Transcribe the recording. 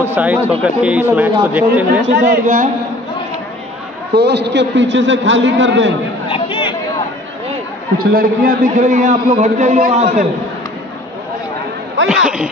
उत्साहित होकर के इस मैच को देखते हुए। पोस्ट के पीछे से खाली कर दें। कुछ लड़कियां दिख रही हैं, आप लोग हट जाइए वहां से।